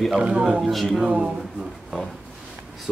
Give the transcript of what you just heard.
Out itchy. No. Huh?